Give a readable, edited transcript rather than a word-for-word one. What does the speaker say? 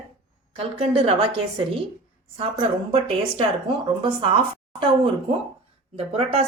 கல்கண்டு ரவா கேசரி சாப்பிட ரொம்ப டேஸ்ட்டாக இருக்கும், ரொம்ப சாஃப்டாகவும் இருக்கும். இந்த புரோட்டா.